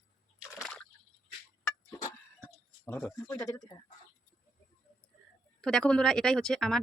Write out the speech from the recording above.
তো দেখো বন্ধুরা, এটাই হচ্ছে আমার।